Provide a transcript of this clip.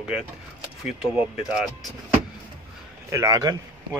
وفي الطباب بتاعت العجل.